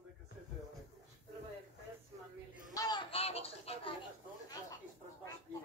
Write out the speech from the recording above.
Prva je pesma Mili.